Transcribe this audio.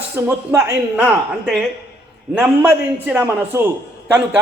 ముత్మఇన్నా అంటే నెమ్మదించిన మనసు. కనుక.